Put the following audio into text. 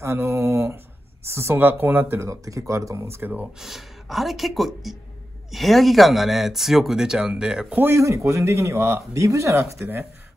裾がこうなってるのって結構あると思うんですけど、あれ結構、部屋着感がね、強く出ちゃうんで、こういう風に個人的には、リブじゃなくてね、